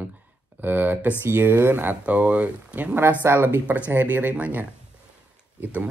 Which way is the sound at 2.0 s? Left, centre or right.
Right.